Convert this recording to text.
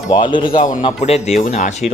బాలురుగా ఉన్నప్పుడే దేవుని